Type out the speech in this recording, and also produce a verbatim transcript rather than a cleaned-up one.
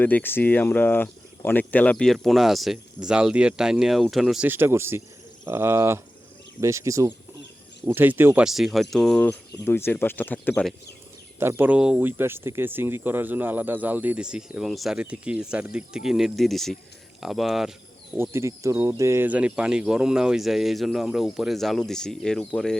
দেখছি আমরা অনেক তেলাপিয়ার পোনা আছে, জাল দিয়ে টাইনিয়া উঠানোর চেষ্টা করছি, বেশ কিছু উঠাইতেও পারছি, হয়তো দুই চার পাঁচটা থাকতে পারে। তারপরও ওই পাশ থেকে চিংড়ি করার জন্য আলাদা জাল দিয়ে দিছি এবং চারিদিকে চারিদিক থেকে নেট দিয়ে দিছি। আবার অতিরিক্ত রোদে জানি পানি গরম না হয়ে যায়, এই জন্য আমরা উপরে জালও দিছি। এর উপরে।